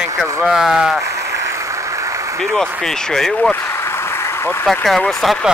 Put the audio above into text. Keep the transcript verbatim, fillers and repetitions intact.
За березкой еще. И вот, вот такая высота.